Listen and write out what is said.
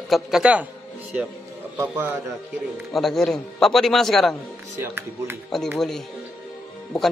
Kaka. Siap. Papa ada kirim. Oh, ada kirim. Papa di mana sekarang? Siap, di Buli. Oh, di Buli. Bukan.